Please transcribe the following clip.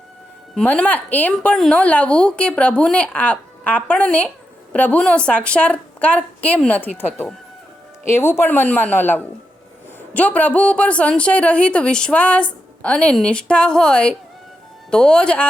મનમાં એમ પણ ન લાવવું કે આપણને પ્રભુનો સાક્ષાત્કાર કેમ નથી થતો, એવું પણ મનમાં ન લાવવું. જો પ્રભુ ઉપર સંશય રહિત વિશ્વાસ અને નિષ્ઠા હોય તો જ આ.